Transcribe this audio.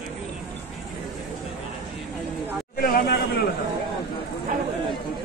పిల్లలా మేక పిల్లలా సార్?